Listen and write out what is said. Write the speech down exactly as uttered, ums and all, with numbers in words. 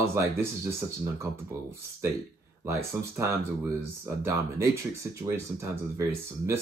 Was like, this is just such an uncomfortable state. Like sometimes it was a dominatrix situation. Sometimes it was very submissive.